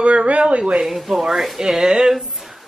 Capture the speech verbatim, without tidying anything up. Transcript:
What we're really waiting for is